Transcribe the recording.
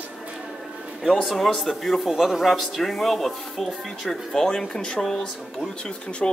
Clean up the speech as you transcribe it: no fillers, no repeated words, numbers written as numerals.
You also notice the beautiful leather-wrapped steering wheel with full-featured volume controls, Bluetooth controls.